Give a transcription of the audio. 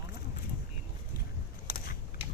Ano? Isang kilo.